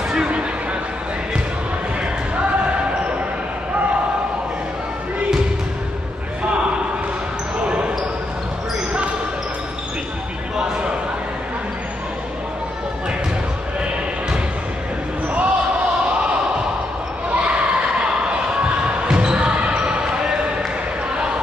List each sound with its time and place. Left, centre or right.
2.3 s basketball bounce: right
7.6 s basketball bounce: right
10.6 s a sound: right
15.2 s basketball bounce: right
17.3 s a sound: right
19.1 s basketball bounce: right